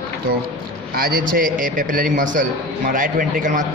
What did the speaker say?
તો આ જે છે એ પેપિલરી મસલમાં રાઇટ વેન્ટ્રિકલમાં.